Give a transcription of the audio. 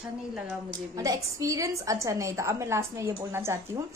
अच्छा नहीं लगा मुझे भी, मतलब एक्सपीरियंस अच्छा नहीं था। अब मैं लास्ट में ये बोलना चाहती हूँ।